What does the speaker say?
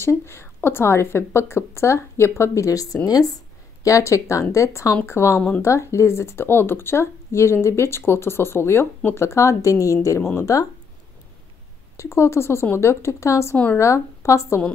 İçin o tarife bakıp da yapabilirsiniz. Gerçekten de tam kıvamında, lezzeti de oldukça yerinde bir çikolata sos oluyor. Mutlaka deneyin derim onu da. Çikolata sosumu döktükten sonra pastamın